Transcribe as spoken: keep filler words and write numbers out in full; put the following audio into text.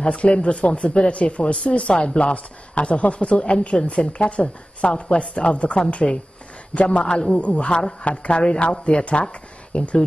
Has claimed responsibility for a suicide blast at a hospital entrance in Quetta, southwest of the country. Jama al-Uhar had carried out the attack, including